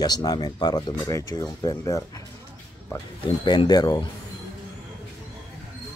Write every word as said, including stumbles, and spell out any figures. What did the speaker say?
Adjust namin para dumiretso yung fender. Yung fender, oh.